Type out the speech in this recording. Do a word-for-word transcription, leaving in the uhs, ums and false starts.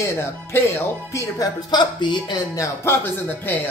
In a pail, Peter Pepper's puppy, and now Papa's in the pail.